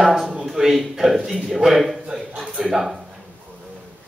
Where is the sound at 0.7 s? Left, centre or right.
Centre.